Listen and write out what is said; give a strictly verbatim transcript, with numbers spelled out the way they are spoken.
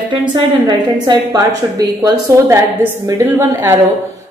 Left hand side and right hand side part should be equal so that this middle one arrow